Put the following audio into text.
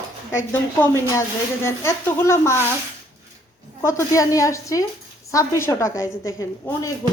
একদম কমে নিয়ে আসবে। এই যে দেন এতগুলো মাছ কত দিয়ে নিয়ে আসছি, 2600 টাকা। এই যে দেখেন অনেকগুলো।